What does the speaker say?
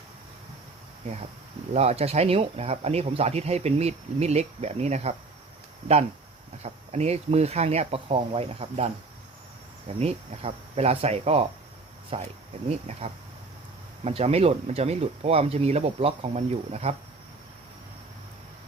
เนี่ยครับเราอาจจะใช้นิ้วนะครับ อันนี้ผมสาธิตให้เป็นมีดเล็กแบบนี้นะครับ ดันนะครับ อันนี้มือข้างนี้ประคองไว้นะครับ ดัน แบบนี้นะครับ เวลาใส่ก็ใส่แบบนี้นะครับ มันจะไม่หล่น มันจะไม่หลุด เพราะว่ามันจะมีระบบล็อกของมันอยู่นะครับ